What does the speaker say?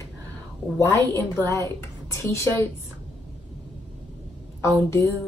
White and black t-shirts on dudes.